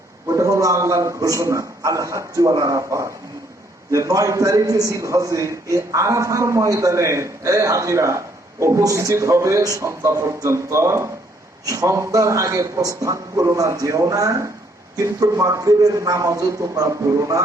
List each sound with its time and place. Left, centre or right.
0.3 s a man's voice: right